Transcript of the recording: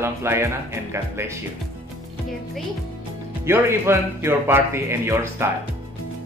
Dalam pelayanan, and God bless you. Getri. Your event, your party, and your style.